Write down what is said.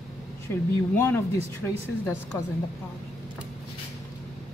Should be one of these traces that's causing the problem.